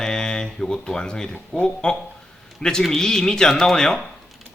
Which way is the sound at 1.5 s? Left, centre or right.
Centre.